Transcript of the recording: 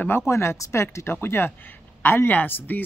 Hakuwa na expect itakuja early as this.